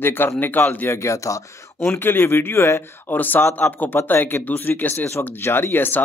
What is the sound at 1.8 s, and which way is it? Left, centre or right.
Speech, left.